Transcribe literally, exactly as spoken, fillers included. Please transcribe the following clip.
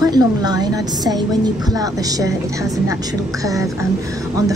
Quite long line, I'd say when you pull out the shirt it has a natural curve, and on the